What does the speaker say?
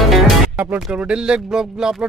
Upload করবো, daily ব্লগগুলো upload.